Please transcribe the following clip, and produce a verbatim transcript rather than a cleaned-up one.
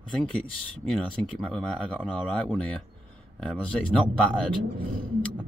I think it's, you know, I think it might, we might have got an alright one here. Um, as I say, it's not battered.